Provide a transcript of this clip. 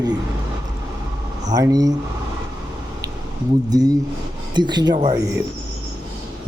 आणि बुद्धी तीक्ष्ण पाहिजे.